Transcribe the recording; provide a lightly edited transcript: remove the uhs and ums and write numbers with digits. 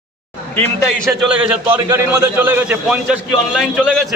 ডিমটা এসে চলে গেছে, তরকারির মধ্যে চলে গেছে। 50 কি অনলাইন চলে গেছে?